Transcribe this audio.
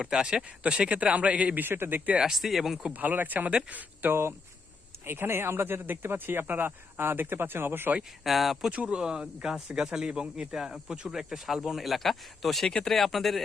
করতে আসে। তো সেক্ষেত্রে আমরা এই বিষয়টা দেখতে আসছি এবং খুব ভালো লাগছে আমাদের। তো এখানে আমরা যেটা দেখতে পাচ্ছি, আপনারা দেখতে পাচ্ছেন অবশ্যই প্রচুর গাছ গাছালি এবং এটা প্রচুর একটা শালবন এলাকা। তো সেক্ষেত্রে আপনাদের।